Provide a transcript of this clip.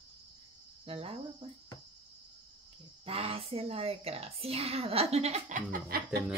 La Laura, pues. Que pase la desgraciada. No, usted no.